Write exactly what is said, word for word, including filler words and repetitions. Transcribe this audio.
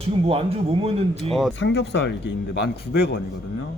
지금 뭐 안주 뭐 먹는지. 어, 삼겹살 이게 있는데 만 구백 원이거든요.